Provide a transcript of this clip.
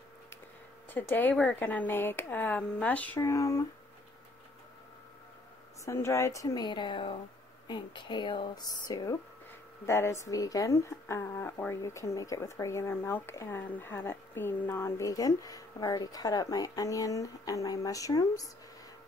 Today we're going to make a mushroom, sun-dried tomato, and kale soup that is vegan, or you can make it with regular milk and have it be non-vegan. I've already cut up my onion and my mushrooms.